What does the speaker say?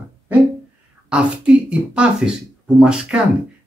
Αυτή η πάθηση που μας κάνει